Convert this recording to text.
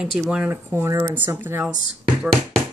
21 and a corner and something else for.